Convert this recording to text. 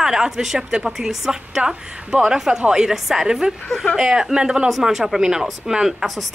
Att vi köpte ett par till svarta bara för att ha i reserv. Men det var någon som hann köpa dem innan oss. Men alltså.